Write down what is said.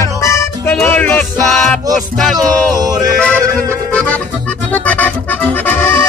Todos los apostadores.